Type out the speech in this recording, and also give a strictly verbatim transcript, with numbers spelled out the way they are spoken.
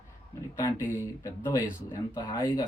మరి ఇట్లాంటి పెద్ద వయసు ఎంత హాయిగా.